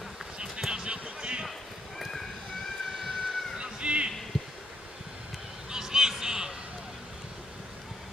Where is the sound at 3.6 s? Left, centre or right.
Right.